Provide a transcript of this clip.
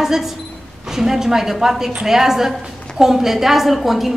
Și mergi mai departe, creează, completează-l continuu.